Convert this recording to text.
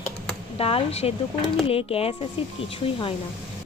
ডাল সেদ্ধ করে নিলে গ্যাস অ্যাসিড কিছুই হয় না।